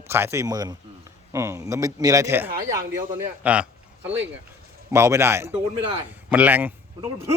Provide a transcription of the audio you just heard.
ขาย40,000แล้วมีอะไรแถะ ปัญหาอย่างเดียวตอนเนี้ย อ่ะ คันเร่งอ่ะ เบาไม่ได้ มันโดนไม่ได้ มันแรง มันต้อง